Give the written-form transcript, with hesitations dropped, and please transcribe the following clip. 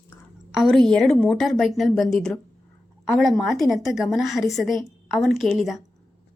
ಅವರು ಎರಡು ಮೋಟಾರ್ ಬೈಕ್ನಲ್ಲಿ ಬಂದಿದ್ರು. ಅವಳ ಮಾತಿನತ್ತ ಗಮನ ಹರಿಸದೆ ಅವನು ಕೇಳಿದ.